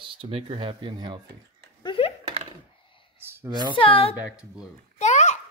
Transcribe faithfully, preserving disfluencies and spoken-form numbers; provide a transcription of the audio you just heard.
To make her happy and healthy. Mm-hmm. So that'll So turn it back to blue. That.